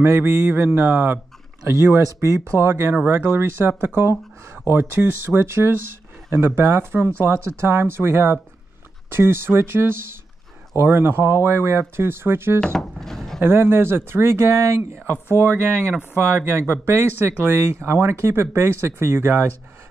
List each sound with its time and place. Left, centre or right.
0.0 s speech: right
2.1 s speech: right
12.5 s speech: centre
13.4 s speech: right
15.3 s speech: right